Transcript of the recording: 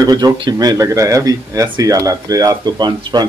को जोखिम में लग रहा है अभी, ऐसी हालात रहे आज तो 5-5।